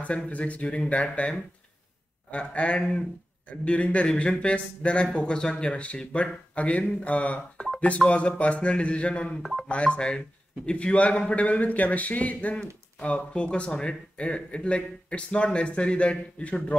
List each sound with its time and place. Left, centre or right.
0.0 s a man's voice: left